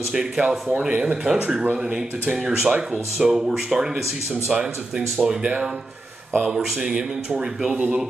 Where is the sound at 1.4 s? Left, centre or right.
Right.